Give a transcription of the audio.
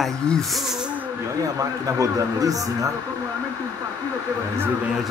Raiz. E olha a máquina rodando lisinho, ó. O Brasil ganhou de